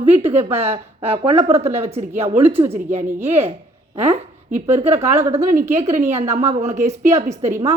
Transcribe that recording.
வீட்டுக்கு இப்போ கொல்லப்புறத்தில் வச்சிருக்கியா, ஒளிச்சு வச்சிருக்கியா நீ? இப்போ இருக்கிற காலகட்டத்தில் நீ கேட்குற, நீ அந்த அம்மாவை உனக்கு எஸ்பி ஆஃபீஸ் தெரியுமா?